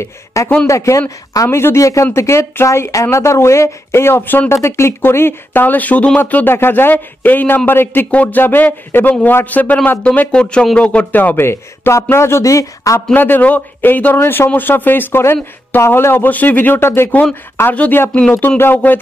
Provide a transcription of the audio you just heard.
এখন দেখেন, আমি যদি এখান থেকে try another way এই অপশনটাতে ক্লিক করি, তাহলে শুধুমাত্র দেখা যায় এই নাম্বারে একটি কোড যাবে এবং হোয়াটসঅ্যাপের মাধ্যমে কোড সংগ্রহ করতে হবে। তো আপনারা যদি আপনাদেরও এই ধরনের সমস্যা ফেস করেন, তাহলে অবশ্যই ভিডিওটা দেখুন। আর যদি আপনি নতুন গ্রাহক হয়ে